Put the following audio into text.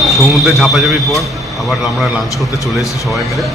সমুদ্রে ঝাপাঝাপির পর আবার আমরা লাঞ্চ করতে চলে এসেছি সবাই মিলে।